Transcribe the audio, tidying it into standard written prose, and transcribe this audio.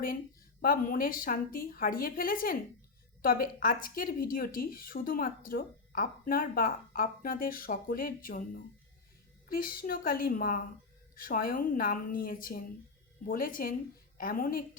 বা মনের শান্তি হারিয়ে ফেলেছেন? তবে আজকের ভিডিওটি শুধুমাত্র আপনার বা আপনাদের সকলের জন্য। কৃষ্ণকালী মা স্বয়ং নাম নিয়েছেন, বলেছেন এমন একটি।